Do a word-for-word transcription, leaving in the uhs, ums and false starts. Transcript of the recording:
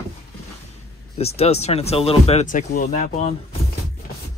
This does turn into a little bed to take a little nap on.